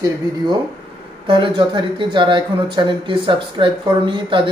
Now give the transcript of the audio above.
Video. তাহলে যথারীতি যারা এখনো চ্যানেলটি সাবস্ক্রাইব করনি তাদের।